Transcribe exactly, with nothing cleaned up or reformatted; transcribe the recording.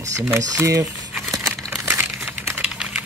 C'est massif.